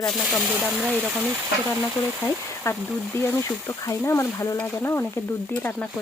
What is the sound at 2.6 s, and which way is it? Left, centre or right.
Speech, left.